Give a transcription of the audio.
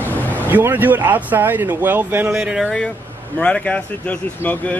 You want to do it outside in a well-ventilated area. Muriatic acid doesn't smell good.